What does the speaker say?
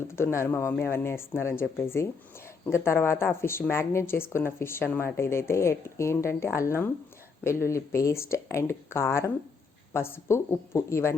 కలుపుతున్నాను, మా మమ్మీ అవన్నీ వేస్తున్నారని చెప్పేసి. ఇంకా తర్వాత ఆ ఫిష్ మ్యాగ్నేట్ చేసుకున్న ఫిష్ అనమాట. ఇదైతే ఏంటంటే అల్లం వెల్లుల్లి పేస్ట్ అండ్ కారం, పసుపు, ఉప్పు ఇవన్నీ.